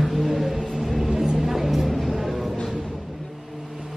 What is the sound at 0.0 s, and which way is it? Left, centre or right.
Vehicle, centre.